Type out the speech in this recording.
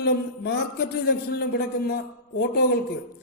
Market ജംഗ്ഷനിലും കിടക്കുന്ന ഓട്ടോകൾക്ക്.